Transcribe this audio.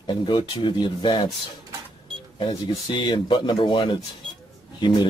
and go to the advanced. And as you can see in button number 1, it's humidity.